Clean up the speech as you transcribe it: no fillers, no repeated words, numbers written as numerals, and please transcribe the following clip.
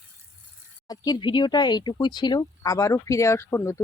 আজকের ভিডিওটা এইটুকুই ছিল। আবারও ফিরে আসবো নতুন।